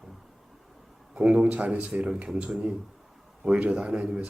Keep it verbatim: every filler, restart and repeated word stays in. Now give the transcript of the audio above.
공동체 안에서 이런 겸손이 오히려 더 하나님의